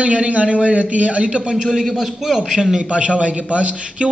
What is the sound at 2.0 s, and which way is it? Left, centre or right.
Speech, centre.